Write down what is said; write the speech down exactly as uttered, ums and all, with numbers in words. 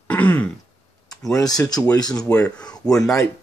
We're in situations where we're not.